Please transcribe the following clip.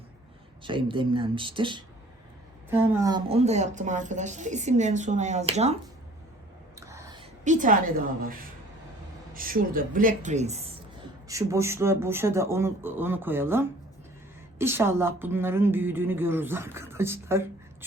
Çayım demlenmiştir. Tamam, onu da yaptım arkadaşlar. İsimlerini sonra yazacağım. Bir tane daha var. Şurada Black Prince. Şu boşluğa boşa da onu koyalım. İnşallah bunların büyüdüğünü görürüz arkadaşlar.